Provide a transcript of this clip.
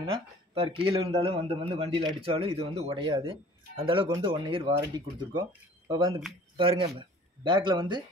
பாரு, கீழே இருந்தாலும் வந்து வந்து வண்டியில் அடித்தாலும் இது வந்து உடையாது. அந்த அளவுக்கு வந்து 1 இயர் வாரண்டி கொடுத்துருக்கோம். இப்போ வந்து பாருங்கள், பேக்கில் வந்து.